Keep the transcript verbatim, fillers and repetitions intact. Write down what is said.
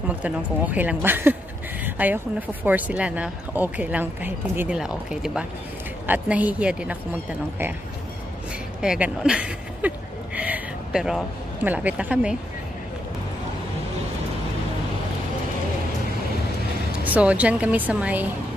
Magtanong kung okay lang ba. Ayaw kong na-force sila na okay lang kahit hindi nila okay, di ba? At nahihiya din ako magtanong kaya. Kaya ganun. Pero malapit na kami. So, dyan kami sa may